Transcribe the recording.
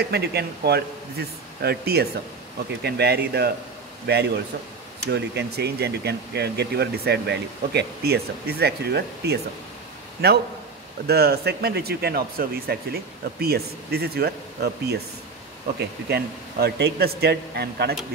Segment you can call this is TSM. Okay, you can vary the value also. Slowly you can change and you can get your desired value. Okay, TSM. This is actually your TSM. Now the segment which you can observe is actually a PS. This is your PS. Okay, you can take the stud and connect.